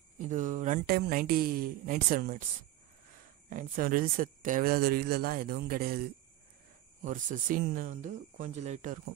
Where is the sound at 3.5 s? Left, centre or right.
Right.